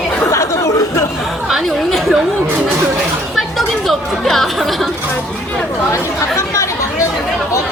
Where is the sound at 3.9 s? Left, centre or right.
Centre.